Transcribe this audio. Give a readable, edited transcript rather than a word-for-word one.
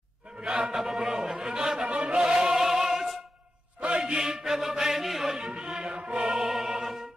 Φευγάτα από μπρος, φευγάτα από μπρος, στο γήπεδο μπαίνει Ολυμπιακός.